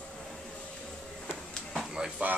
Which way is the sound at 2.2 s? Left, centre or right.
Right.